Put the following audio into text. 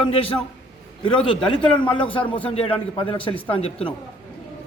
చేసినావు. ఈరోజు దళితులను మళ్ళీ ఒకసారి మోసం చేయడానికి 10 లక్షలు ఇస్తా అని చెప్తున్నావు.